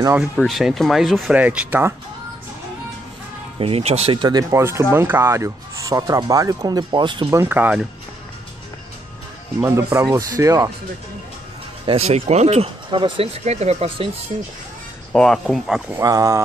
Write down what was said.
9% mais o frete, tá? A gente aceita depósito bancário. Só trabalho com depósito bancário. Mando pra você, ó. Essa aí quanto? Tava 150, vai pra 105. Ó, a